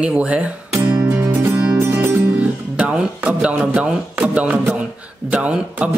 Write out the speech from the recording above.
वो है down up down up down up down up down down up।